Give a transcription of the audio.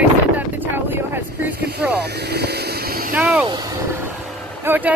I said that the Chaoleo has cruise control. No. No, it doesn't.